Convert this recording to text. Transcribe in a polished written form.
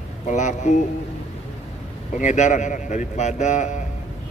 Pelaku pengedaran daripada.